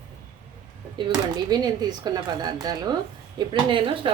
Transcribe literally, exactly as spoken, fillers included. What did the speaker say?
ఇవిగోండి, ఇవి నేను తీసుకున్న పదార్థాలు. ఇప్పుడు నేను స్టవ్